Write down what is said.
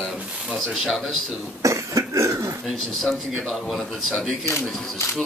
Motzei Shabbos to mention something about one of the tzaddikim, which is the